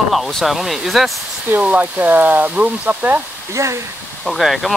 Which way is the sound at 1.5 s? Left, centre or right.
Right.